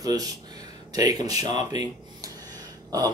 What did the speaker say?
Take them shopping.